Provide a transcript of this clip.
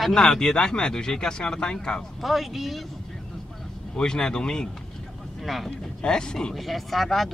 Não, é o dia das mães, do jeito que a senhora tá em casa. Pois diz. Hoje não é domingo? Não. É sim. Hoje é sábado.